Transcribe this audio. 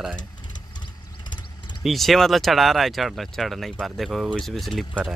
रहा है पीछे, मतलब चढ़ा रहा है, चढ़ नहीं पा रहा। देखो वो इस भी स्लिप कर रहा है।